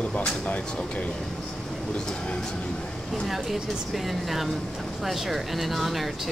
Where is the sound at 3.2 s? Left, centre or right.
Centre.